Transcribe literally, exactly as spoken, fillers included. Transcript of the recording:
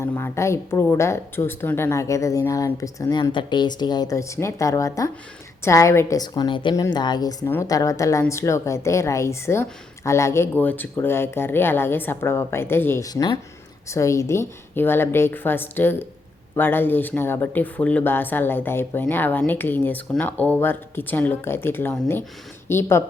అనమాట. ఇప్పుడు కూడా చూస్తుంటే నాకైతే తినాలనిపిస్తుంది, అంత టేస్టీగా అయితే వచ్చినాయి. తర్వాత చాయ్ పెట్టేసుకొని అయితే మేము తాగేసినాము. తర్వాత లంచ్లోకి అయితే రైస్, అలాగే గోచిక్కుడుకాయ కర్రీ, అలాగే సప్పడపప్పు అయితే చేసిన. సో ఇది ఇవాళ బ్రేక్ఫాస్ట్ వడలు చేసిన కాబట్టి ఫుల్ బాసాలు అయితే అయిపోయినాయి. అవన్నీ క్లీన్ చేసుకున్న. Over kitchen look అయితే ఇట్లా ఉంది. ఈ పప్పు.